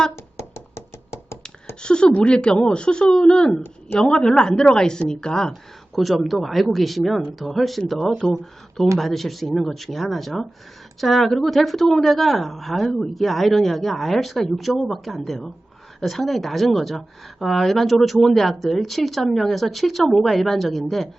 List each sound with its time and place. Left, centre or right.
1.1 s a sound: left
1.8 s a woman's voice: centre
5.9 s a woman's voice: centre